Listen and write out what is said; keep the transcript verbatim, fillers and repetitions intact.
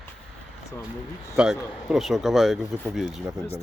Co mam mówić? Tak, proszę o kawałek wypowiedzi na ten temat.